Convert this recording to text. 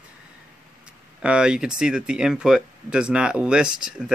You can see that the input does not list